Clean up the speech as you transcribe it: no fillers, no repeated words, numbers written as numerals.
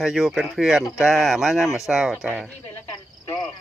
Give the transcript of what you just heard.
ทยุเป็นเพื่อนจ้า มายามมื้อเช้าจ้า พี่ไปแล้วกัน ก็